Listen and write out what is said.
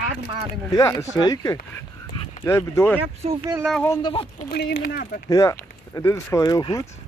Ademhaling. Ja, zeker. Jij bent door. Je hebt zoveel honden wat problemen hebben. Ja, en dit is gewoon heel goed.